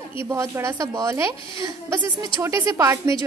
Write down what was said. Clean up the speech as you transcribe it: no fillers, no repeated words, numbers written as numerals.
ये बहुत बड़ा सा बॉल है, बस इसमें छोटे से पार्ट में जो।